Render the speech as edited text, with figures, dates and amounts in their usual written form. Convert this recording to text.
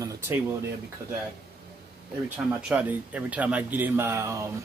On the table there because every time I get in my